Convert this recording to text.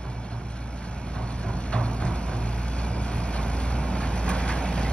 (no speech)